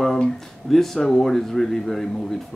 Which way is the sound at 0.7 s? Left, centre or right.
Centre.